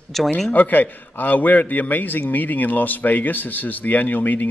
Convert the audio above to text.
Joining. Okay, we're at the amazing meeting in Las Vegas. This is the annual meeting.